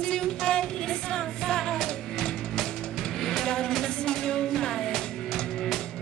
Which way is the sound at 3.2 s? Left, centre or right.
Centre.